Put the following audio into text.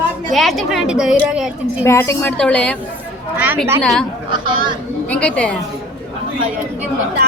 ಹೇಳ್ತೀನಿ ಕಣಂಟಿ, ಧೈರ್ಯವಾಗಿ ಹೇಳ್ತೀನಿ. ಬ್ಯಾಟಿಂಗ್ ಮಾಡ್ತಾವಳೆ ಪಿಗ್ನ. ಹೆಂಗೈತೆ?